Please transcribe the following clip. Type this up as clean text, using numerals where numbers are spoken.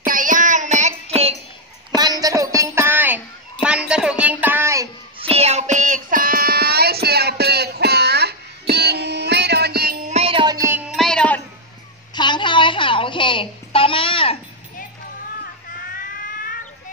ไก่ย่างแม็กทิก มันจะถูกยิงตาย มันจะถูกยิงตายเฉียวปีกซ้ายเฉียวปีกขวา ยิงไม่โดนยิงไม่โดนยิงไม่โดน ค้างเท้าไว้ค่ะ โอเค ต่อมา